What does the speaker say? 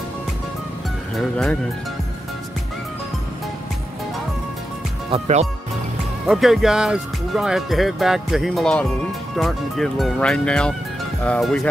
There's Agnes. I felt. Okay, guys, we're gonna have to head back to Himalawa. We're starting to get a little rain now. We